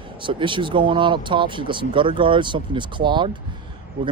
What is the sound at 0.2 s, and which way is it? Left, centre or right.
Speech, centre.